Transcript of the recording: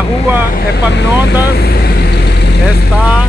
Rua Epaminondas está